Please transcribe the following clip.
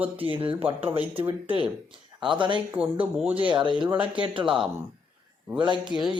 பற்ற வைத்துவிட்டு அதனை கொண்டு பூஜை அறையில் விளக்கேற்றலாம். விளக்கில்